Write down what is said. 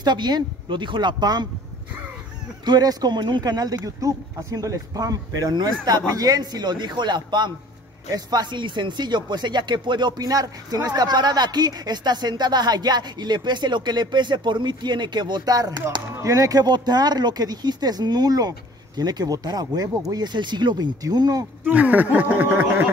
Está bien, lo dijo la PAM. Tú eres como en un canal de YouTube haciendo el spam. Pero no está bien si lo dijo la PAM. Es fácil y sencillo, pues ella qué puede opinar. Si no está parada aquí, está sentada allá. Y le pese lo que le pese, por mí tiene que votar. Tiene que votar, lo que dijiste es nulo. Tiene que votar a huevo, güey, es el siglo XXI.